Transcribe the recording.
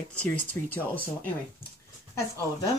Series 3 too also. Anyway, that's all of them.